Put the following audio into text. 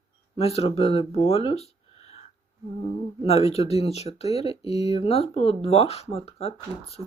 Ми зробили болюс, навіть 1,4, і в нас було два шматка піци.